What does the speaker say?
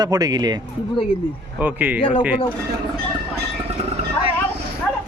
पुढे गेली. ती पुढे गेली. ओके. या लवकर लवकर.